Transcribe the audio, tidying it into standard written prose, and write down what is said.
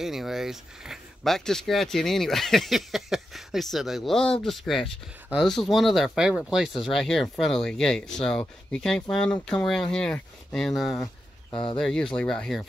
Anyways, back to scratching anyway. They said they love to scratch. This is one of their favorite places right here in front of the gate. So you can't find them, come around here, and they're usually right here.